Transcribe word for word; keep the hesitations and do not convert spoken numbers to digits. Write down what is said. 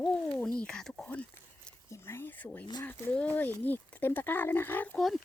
นี่ค่ะทุกคน เห็นไหมสวยมากเลย นี่เต็มตะกร้าแล้วนะคะทุกคน